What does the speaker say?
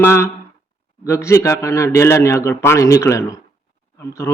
ગગજી કાકાના ડેલાની આગળ પાણી નીકળેલું. આમ તો.